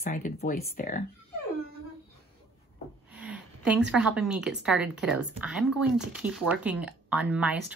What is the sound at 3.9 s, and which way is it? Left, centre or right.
Speech, centre.